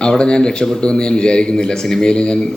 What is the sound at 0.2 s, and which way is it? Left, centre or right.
Speech, left.